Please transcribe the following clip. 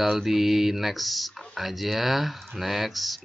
Di next aja, next.